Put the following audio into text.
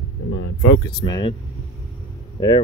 Come on, focus, man. There.